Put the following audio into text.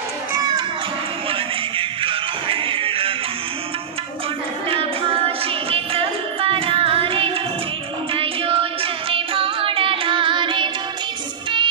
ಅಮ್ಮನಿಗೆ ಕರು ಹೇಳಲು. ಕೊಟ್ಟ ಭಾಷೆಗೆ ತಪ್ಪಲಾರೆನು, ಕೆಟ್ಟ ಯೋಚನೆ ಮಾಡಲಾರೆನು, ನಿಷ್ಠೆ.